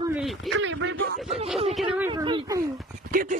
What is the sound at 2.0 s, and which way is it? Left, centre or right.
Speech, centre.